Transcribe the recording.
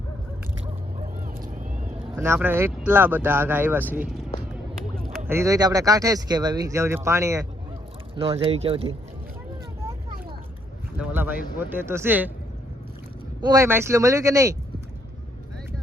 અને આપણે એટલા બધા આગા આવ્યા છીએ. હજી તો આપણે કાંઠે જ કે ભાઈ, જ્યાં સુધી પાણી ન જવી કેવું. ને ઓલા ભાઈ પોતે તો છે. હું ભાઈ, માછલું મળ્યું કે નહીં?